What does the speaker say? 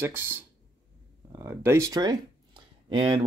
6 dice tray, and